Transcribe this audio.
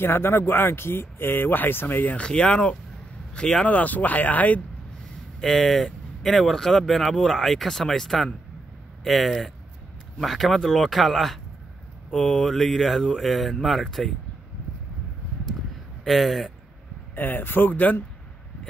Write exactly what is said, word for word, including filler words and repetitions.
Haddana go'aankii waxay sameeyeen khiyaano. Khiyaanadaas waxay ahayd inay warqado been abuura ay ka samaystaan maxkamad local ah oo la yidhaahdo maaragtay Fogden.